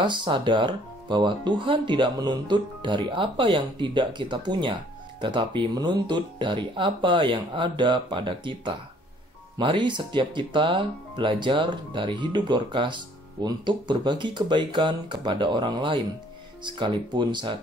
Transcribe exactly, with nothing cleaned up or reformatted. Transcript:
Sadar bahwa Tuhan tidak menuntut dari apa yang tidak kita punya, tetapi menuntut dari apa yang ada pada kita. Mari setiap kita belajar dari hidup Dorkas untuk berbagi kebaikan kepada orang lain, sekalipun saat